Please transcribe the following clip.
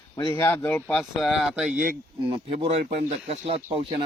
म्हणजे ह्या जवळपास आता 1 फेब्रुवारीपर्यंत कसलाच पाऊस येणार.